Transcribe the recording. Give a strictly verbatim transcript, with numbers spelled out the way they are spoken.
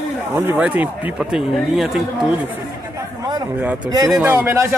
Onde vai tem pipa, tem linha, tem tudo, filho. Já tô E aí, Dedão, filmando. homenagem.